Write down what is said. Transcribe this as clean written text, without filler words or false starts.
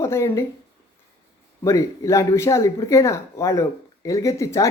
పోతాయండి? మరి ఇలాంటి విషయాలు ఇప్పటికైనా వాళ్ళు ఎలుగెత్తి చాటి.